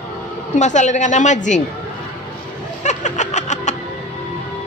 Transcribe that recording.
Masalah dengan Amazing.